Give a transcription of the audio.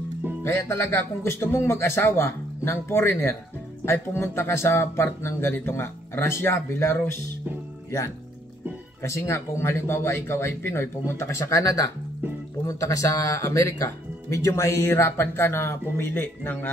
Kaya talaga kung gusto mong mag-asawa ng foreigner, ay pumunta ka sa part ng ganito nga, Russia, Belarus, yan. Kasi nga kung halimbawa ikaw ay Pinoy, pumunta ka sa Canada, pumunta ka sa Amerika, medyo mahihirapan ka na pumili ng